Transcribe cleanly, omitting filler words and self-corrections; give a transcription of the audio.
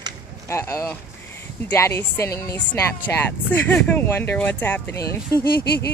Uh-oh. Daddy's sending me Snapchats. Wonder what's happening.